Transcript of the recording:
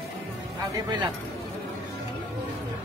आगे पहिला।